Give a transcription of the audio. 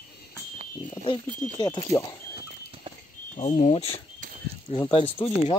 E tá aqui quieto aqui, ó. Ó um monte. Vou juntar eles tudinho já.